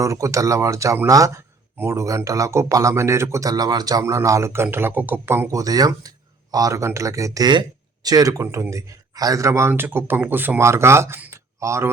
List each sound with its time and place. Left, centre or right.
0.0 s speech: right
3.5 s a man's voice: right
4.0 s speech: right
4.6 s speech: right
5.5 s speech: right
8.0 s speech: right
10.6 s speech: right
11.3 s a sound: right